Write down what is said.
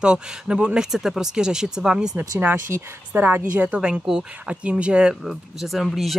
To, nebo nechcete prostě řešit, co vám nic nepřináší, jste rádi, že je to venku a tím, že přece jenom blíže.